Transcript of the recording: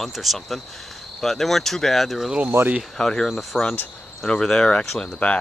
Month or something. But they weren't too bad. They were a little muddy out here in the front and over there actually in the back.